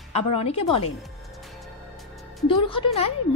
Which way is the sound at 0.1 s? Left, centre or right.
Centre.